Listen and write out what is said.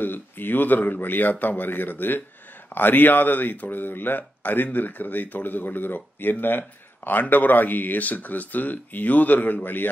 யூதர்கள் வழியாத்தான் வருகிறது. அறியாததை தொழுது கொள்ள, அறிந்திருக்கிறதை தொழுது கொள்கிறோம். என்ன? ஆண்டவராகிய இயேசு கிறிஸ்து யூதர்கள் வழியா.